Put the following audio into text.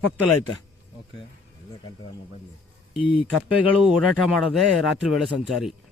ಪಕ್ಕದಲ್ಲಿ ಐತೆ. ಓಕೆ. ಈ ಕಪ್ಪೆಗಳು ಓಡಾಟ ಮಾಡೋದೇ ರಾತ್ರಿ ವೇಳೆ ಸಂಚಾರಿ.